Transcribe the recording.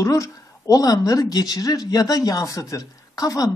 Olanları geçirir ya da yansıtır. Kafanda